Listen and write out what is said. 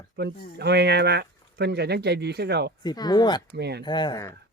เพิ่นเอาง่ายๆว่าเพิ่นก็ยังใจดีคือเรา 10 งวด แม่น อ่า